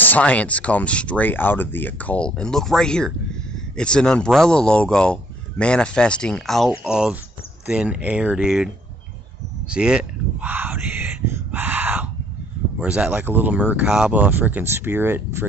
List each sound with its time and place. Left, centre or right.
0.0 s speech: centre
9.7 s speech: centre
11.2 s a sound: centre
12.7 s speech: centre